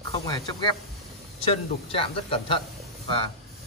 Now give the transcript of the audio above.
Không hề chấp ghép, chân đục chạm rất cẩn thận và.